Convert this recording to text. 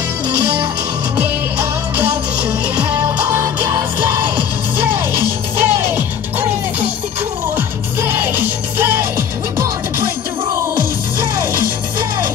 We are about to show you how. All girls slay, slay, slay. Crazy, sexy, cool. Slay, slay. We born to break the rules. Slay, slay.